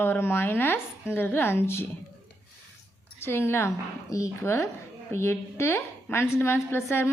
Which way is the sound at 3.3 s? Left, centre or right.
Left.